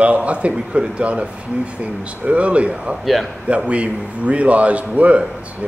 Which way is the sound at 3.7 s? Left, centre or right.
Right.